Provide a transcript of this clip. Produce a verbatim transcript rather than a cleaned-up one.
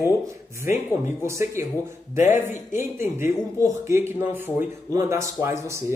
Vem comigo, você que errou deve entender o porquê que não foi uma das quais você